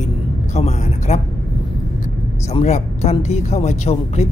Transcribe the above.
นเข้ามานะครับ สำหรับท่านที่เข้ามาชมคลิป